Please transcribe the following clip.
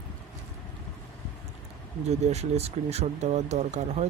যদি আসলে স্ক্রিনশট দেওয়ার দরকার হয়।